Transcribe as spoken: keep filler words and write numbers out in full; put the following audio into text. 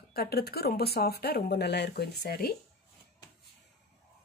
கட்டுறதுக்கு ரொம்ப சாஃப்டாக ரொம்ப நல்லா இருக்கும் இந்த சாரீ.